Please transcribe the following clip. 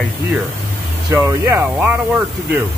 Here. So yeah, a lot of work to do.